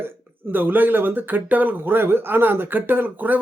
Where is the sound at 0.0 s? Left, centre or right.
Right.